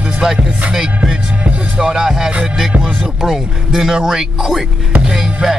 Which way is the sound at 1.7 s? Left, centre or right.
Centre.